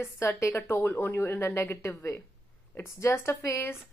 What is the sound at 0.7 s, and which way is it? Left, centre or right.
Speech, left.